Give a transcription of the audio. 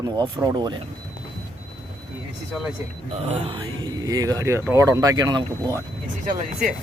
Off road പോലെയാണ്. ഈ ഗാഡി road ഉണ്ടാക്കിയാണ് നമുക്ക് പോകാൻ.